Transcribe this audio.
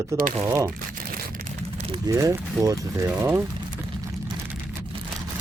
뜯어서 여기에 부어주세요.